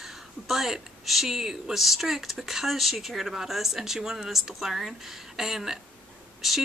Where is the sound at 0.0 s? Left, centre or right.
Centre.